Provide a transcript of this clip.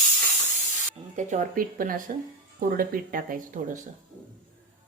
त्याच्यावर पीठ पण असं कोरडं पीठ टाकायचं थोडंसं.